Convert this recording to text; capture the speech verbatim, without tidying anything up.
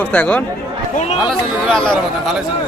অবস্থা এখন? ভালো চলছে, আল্লাহর রহমতে ভালো চলছে।